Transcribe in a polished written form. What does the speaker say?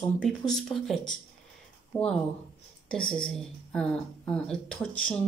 Some people's pocket. Wow, this is a touching.